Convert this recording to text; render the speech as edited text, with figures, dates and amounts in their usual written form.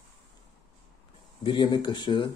1 yemek kaşığı.